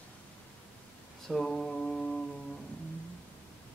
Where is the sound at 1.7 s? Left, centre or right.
Centre.